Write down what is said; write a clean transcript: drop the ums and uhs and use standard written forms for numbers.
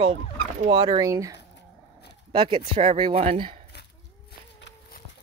Watering buckets for everyone.